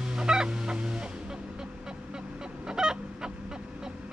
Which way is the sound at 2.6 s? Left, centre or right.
Centre.